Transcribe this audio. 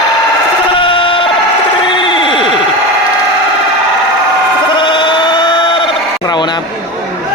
เรานะครับ